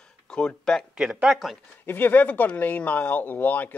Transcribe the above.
could get a backlink. If you've ever got an email like